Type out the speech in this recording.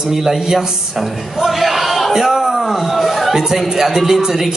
Som gillar jazz här? Ja! Vi tänkte, ja, det blir inte riktigt.